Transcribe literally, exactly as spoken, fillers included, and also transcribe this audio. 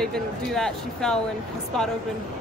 Didn't do that. She fell and a spot open.